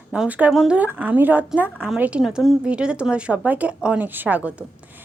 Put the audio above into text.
নমস্কার বন্ধুরা, আমি রত্না। আমার একটি নতুন ভিডিওতে তোমাদের সবাইকে অনেক স্বাগত।